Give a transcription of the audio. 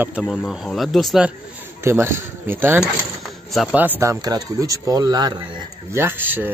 Chap tomondan holat, do'stlar. Temir metan, zapas, домкрат, ключ, pollari yaxshi.